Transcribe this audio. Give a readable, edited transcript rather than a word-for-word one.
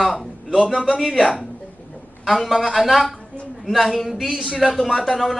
Loob ng pamilya, ang mga anak na hindi sila tumatanaw.